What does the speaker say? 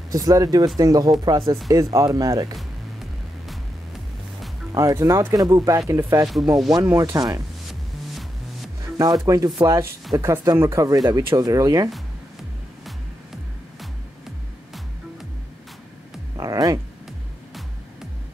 Just let it do its thing. The whole process is automatic. Alright, so now it's going to boot back into fastboot mode one more time. Now it's going to flash the custom recovery that we chose earlier. Alright.